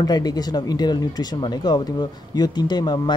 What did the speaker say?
कन्ट्राइन्डिकेसन of इन्टेरल nutrition भनेको अब तिम्रो यो तिनटैमा।